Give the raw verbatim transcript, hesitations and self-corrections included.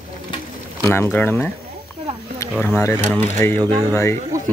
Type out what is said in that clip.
नामकरण में। और हमारे धर्म भाई योगेश भाई।